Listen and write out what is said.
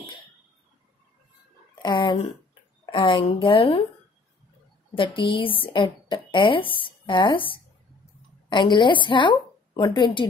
An angle that is at S has angle S have 120